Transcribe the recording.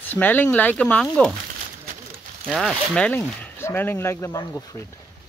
Smelling like a mango. Yeah, smelling like the mango fruit.